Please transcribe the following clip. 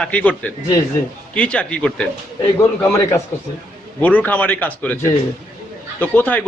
চাকরি করতেন? জি জি। কি চাকরি করতেন? এই গরুর খামারে কাজ করছি। গরুর খামারে কাজ করেছেন? জি। তো কোথায়?